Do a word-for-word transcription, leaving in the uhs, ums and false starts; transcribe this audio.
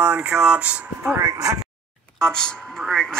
On cops, break. Cops, break.